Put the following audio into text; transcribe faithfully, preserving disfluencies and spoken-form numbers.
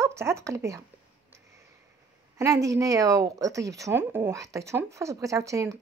طابت عاد قلبيها. أنا عندي هنايا طيبتهم وحطيتهم، فاش بغيت عاوتاني.